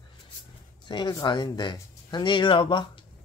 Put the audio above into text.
생일도 아닌데. 한이 일로 와봐.